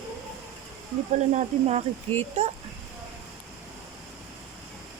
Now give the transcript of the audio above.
Hindi pala natin makikita.